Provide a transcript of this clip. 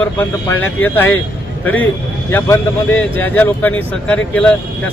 बंद पाळण्यात येत आहे. तरी या बंदमध्ये ज्या ज्या लोकांनी सहकार्य केलं त्या.